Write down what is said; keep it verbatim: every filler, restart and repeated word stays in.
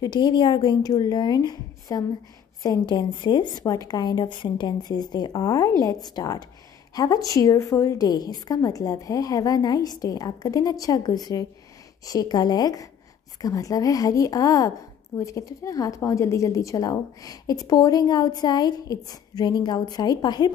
Today we are going to learn some sentences. What kind of sentences they are? Let's start. Have a cheerful day. इसका मतलब है have a nice day. आपका दिन अच्छा गुजरे। Shake a leg. इसका मतलब है hurry up. वो कहते थे ना, हाथ पाँव जल्दी जल्दी चलाओ। It's pouring outside. It's raining outside. बाहर।